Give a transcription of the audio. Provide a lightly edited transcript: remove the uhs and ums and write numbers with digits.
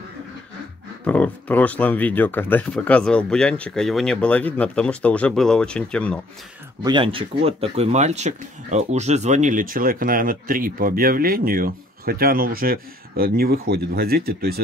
В прошлом видео, когда я показывал Буянчика, его не было видно, потому что уже было очень темно. Буянчик вот такой мальчик. Уже звонили человека, наверное, 3 по объявлению. Хотя оно уже не выходит в газете. То есть.